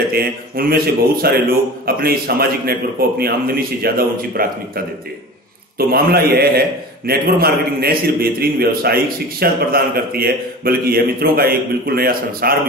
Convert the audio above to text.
रहते हैं, उनमें से बहुत सारे लोग अपने इस सामाजिक नेटवर्क को अपनी आमदनी से ज्यादा ऊंची प्राथमिकता देते हैं। तो मामला यह है, नेटवर्क मार्केटिंग न सिर्फ बेहतरीन व्यावसायिक शिक्षा प्रदान करती है, बल्कि यह मित्रों का एक बिल्कुल नया संसार भी।